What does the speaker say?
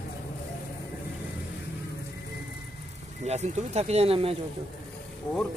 یاسین، توں وی تھک جانا میں چو چو۔ ہور۔